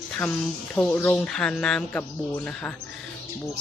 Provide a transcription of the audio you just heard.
ทำโรงทานน้ำกับบูนะคะ บู